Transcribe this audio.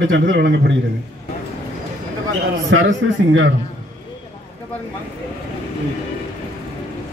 சான்றிதழ் வழங்கப்படுகிறது. சரசு சிங்காரம்.